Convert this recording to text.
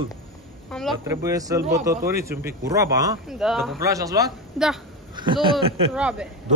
Am luat Dar trebuie să-l bătătoriți un pic. Cu roaba, a? Da. De pe plajă ați luat? Da. Două roabe.